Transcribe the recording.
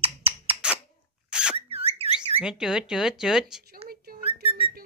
Uch, uch, uch, uch.